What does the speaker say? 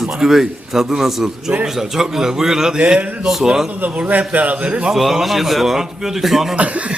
Sıtkı Bey, tadı nasıl? Çok güzel, çok güzel. Buyurun hadi. Değerli dostlarımız da burada hep beraberiz. Soğan Soğan. Antibiyotik soğanı.